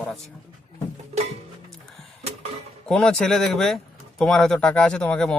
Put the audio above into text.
আছে। কোনো ছেলে দেখবে তোমার হয়তো টাকা আছে, তোমাকে।